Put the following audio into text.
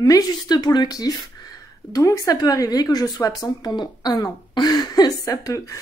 Mais juste pour le kiff. Donc ça peut arriver que je sois absente pendant un an. Ça peut.